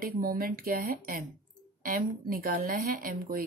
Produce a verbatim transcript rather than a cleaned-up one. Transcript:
Moment क्या है, M, M निकालना है, एम को।